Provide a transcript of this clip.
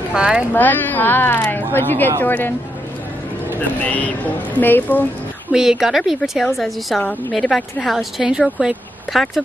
Pie. Mud pie. What'd you get, Jordan? The maple. Maple. We got our beaver tails, as you saw, made it back to the house, changed real quick, packed up.